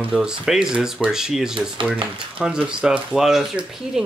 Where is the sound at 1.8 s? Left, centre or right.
Right.